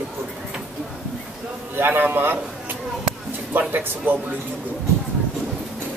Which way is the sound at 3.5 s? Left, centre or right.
Right.